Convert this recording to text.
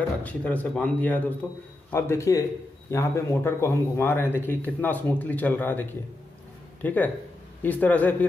अच्छी तरह से बांध दिया है दोस्तों। अब देखिए यहाँ पे मोटर को हम घुमा रहे हैं, देखिए कितना स्मूथली चल रहा है, देखिए, ठीक है। इस तरह से फिर।